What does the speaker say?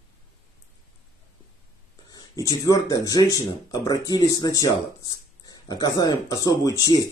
И четвертое, к женщинам обратились сначала, оказав им особую честь.